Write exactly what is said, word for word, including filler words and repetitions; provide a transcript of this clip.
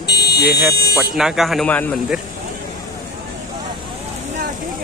ये है पटना का हनुमान मंदिर।